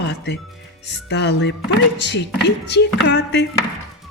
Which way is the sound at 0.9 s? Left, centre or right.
Left.